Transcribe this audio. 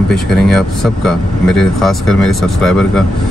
पेश करेंगे आप सबका, मेरे ख़ासकर मेरे सब्सक्राइबर का।